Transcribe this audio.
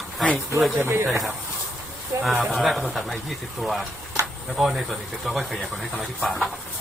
ให้ด้วยใช่ไหม ใช่ครับ ผมได้ปศุสัตว์มาอีก 20 ตัว แล้วก็ในส่วนอีก10ตัวก็ขยายผลให้สมาชิกฟาร์ม